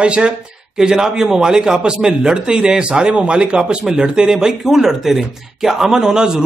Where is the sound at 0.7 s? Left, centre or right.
Centre.